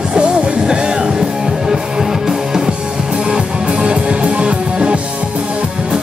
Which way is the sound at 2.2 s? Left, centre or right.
Centre.